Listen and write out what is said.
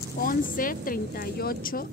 11 38.